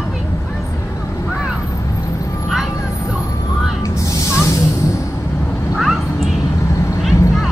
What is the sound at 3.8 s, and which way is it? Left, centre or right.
Snake, left.